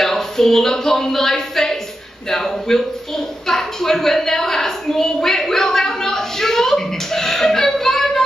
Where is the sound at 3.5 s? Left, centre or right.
Centre.